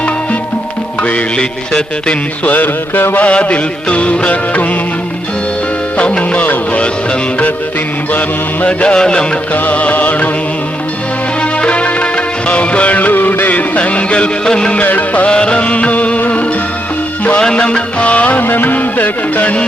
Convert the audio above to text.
വെളിച്ചത്തിൻ സ്വർഗവാതിൽ തുറക്കും അമ്മ വസന്തത്തിൻ വർണ്ണജാലം കാണും. അവളുടെ സങ്കൽപ്പങ്ങൾ പറന്നു മനം ആനന്ദ.